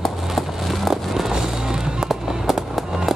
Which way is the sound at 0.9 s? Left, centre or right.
Centre.